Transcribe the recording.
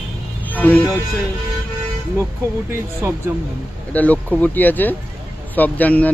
আর এটা হচ্ছে লক্ষ্যবুটি সব জামদানি। এটা লক্ষ্যবুটি আছে, সব জামদানি।